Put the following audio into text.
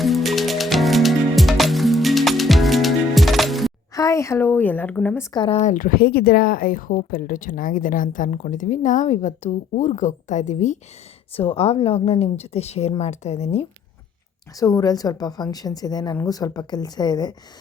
Hi, hello, ಎಲ್ಲರಿಗೂ ನಮಸ್ಕಾರ. ಎಲ್ಲರೂ ಹೇಗಿದ್ದೀರಾ? I hope ಎಲ್ಲರೂ ಚೆನ್ನಾಗಿದ್ದೀರಾ ಅಂತ ಅಂದ್ಕೊಂಡಿದ್ದೀವಿ. ನಾವಿವತ್ತು ಊರಿಗೆ ಹೋಗ್ತಾ ಇದ್ದೀವಿ. ಸೊ ಆ ವ್ಲಾಗ್ನ ನಿಮ್ಮ ಜೊತೆ ಶೇರ್ ಮಾಡ್ತಾಯಿದ್ದೀನಿ. ಸೊ ಊರಲ್ಲಿ ಸ್ವಲ್ಪ ಫಂಕ್ಷನ್ಸ್ ಇದೆ, ನನಗೂ ಸ್ವಲ್ಪ ಕೆಲಸ ಇದೆ.